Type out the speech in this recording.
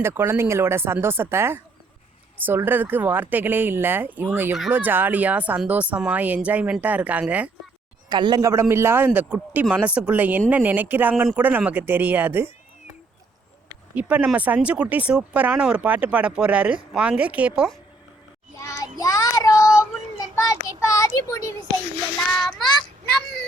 இந்த குழந்தைங்களோட சந்தோஷத்தை சொல்கிறதுக்கு வார்த்தைகளே இல்லை. இவங்க எவ்வளோ ஜாலியாக சந்தோஷமாக என்ஜாய்மெண்ட்டாக இருக்காங்க. கள்ளங்கபடம் இல்லாத இந்த குட்டி மனசுக்குள்ளே என்ன நினைக்கிறாங்கன்னு கூட நமக்கு தெரியாது. இப்போ நம்ம சஞ்சு குட்டி சூப்பரான ஒரு பாட்டு பாட போகிறாரு. வாங்க கேட்போம். யார் யாரோ உந்தன் வாழ்க்கை பாதி முடிவு செய்யலாமா? நம்.